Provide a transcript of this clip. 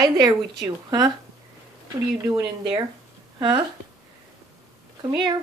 Hi there with you, huh? What are you doing in there? Huh? Come here.